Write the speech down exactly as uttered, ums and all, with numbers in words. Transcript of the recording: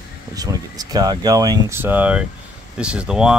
We just want to get this car going, so this is the one.